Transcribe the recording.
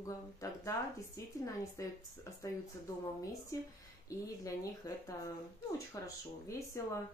Тогда действительно они остаются дома вместе, и для них это, ну, очень хорошо, весело.